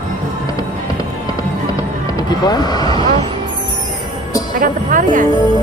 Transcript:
You keep playing? Oh, I got the pot again.